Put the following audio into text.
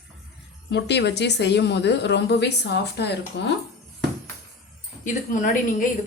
முட்டையை வச்சு செய்யும் போது ரொம்பவே சாஃப்டாக இருக்கும். இதுக்கு முன்னாடி நீங்கள் இது